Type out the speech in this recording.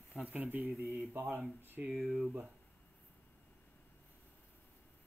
That's going to be the bottom tube.